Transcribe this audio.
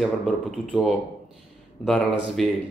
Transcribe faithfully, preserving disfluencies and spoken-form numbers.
Avrebbero potuto dare alla sveglia.